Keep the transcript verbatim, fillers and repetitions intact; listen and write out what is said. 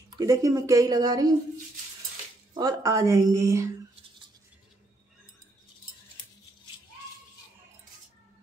ये देखिए मैं कई लगा रही हूँ और आ जाएंगे ये।